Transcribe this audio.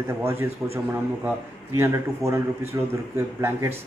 అయితే వాష్ చేసుకోవచ్చు మనం. ఒక 300 to 400 రూపీస్లో దొరికే బ్లాంకెట్స్.